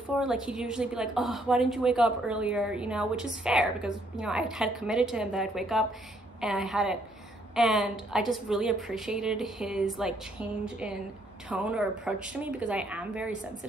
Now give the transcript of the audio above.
For. Like, he'd usually be like, oh, why didn't you wake up earlier, you know, which is fair because, you know, I had committed to him that I'd wake up and I hadn't. And I just really appreciated his like change in tone or approach to me because I am very sensitive.